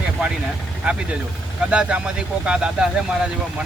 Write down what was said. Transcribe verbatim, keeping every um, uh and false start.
પાડીને આપી દેજો. કદાચ આમાંથી કોઈક આ દાદા છે મારા જેવા મને.